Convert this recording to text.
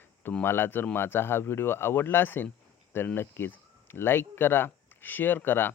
तुम्हाला जर माझा हा व्हिडिओ आवडला असेल तर नक्कीच लाईक करा, शेअर करा.